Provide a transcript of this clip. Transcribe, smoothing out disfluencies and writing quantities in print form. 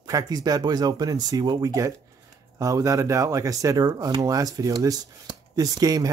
crack these bad boys open and see what we get. Without a doubt, like I said on the last video, this game